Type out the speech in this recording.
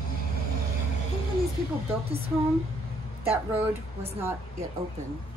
I think when these people built this home, that road was not yet open.